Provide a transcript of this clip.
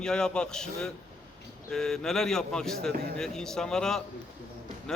Dünyaya bakışını, neler yapmak istediğini, insanlara.